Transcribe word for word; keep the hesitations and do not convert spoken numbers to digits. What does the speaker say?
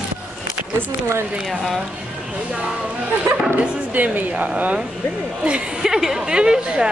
This is London, y'all. Hey, y'all. This is Demi, y'all. Demi shy.